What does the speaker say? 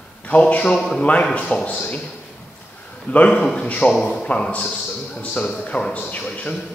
Cultural and language policy, local control of the planning system instead of the current situation.